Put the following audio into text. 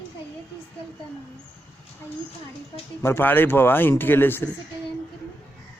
అయ్యే తీసుకెళ్తాను. అయ్యి పాడైపోతాయి. మరి పాడైపోవా ఇంటికి వెళ్ళేసరి? టయానికి.